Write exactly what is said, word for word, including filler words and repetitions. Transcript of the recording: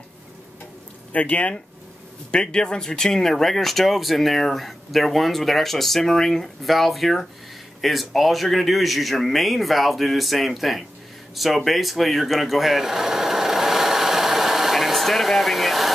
Again, big difference between their regular stoves and their, their ones with their actual simmering valve here is all you're gonna do is use your main valve to do the same thing. So basically you're gonna go ahead and instead of having it